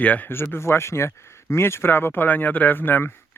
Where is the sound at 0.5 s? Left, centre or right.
Left.